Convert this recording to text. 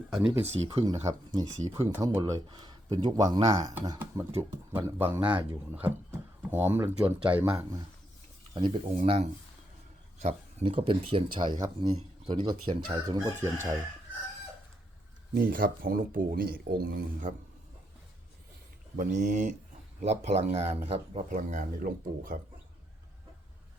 อันนี้เป็นสีพึ่งนะครับ นี่สีพึ่งทั้งหมดเลย เป็นยุควังหน้านะบรรจุวังหน้าอยู่นะครับ หอมรันจวนใจมากนะ อันนี้เป็นองค์นั่ง ครับ นี่ก็เป็นเทียนชัยครับ นี่ตัวนี้ก็เทียนชัยตัวนี้ก็เทียนชัย นี่ครับของหลวงปู่นี่องค์หนึ่งครับ วันนี้รับพลังงานนะครับ รับพลังงานในหลวงปู่ครับ